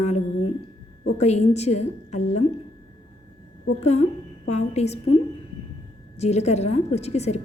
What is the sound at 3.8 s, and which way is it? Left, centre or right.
A woman's voice, left.